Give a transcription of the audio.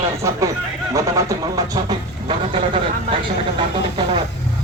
সাব্বির, মধ্যমাঠে মোহাম্মদ শফিক, বগুড়া জেলা দলের একসময় আধুনিক খেলোয়াড়।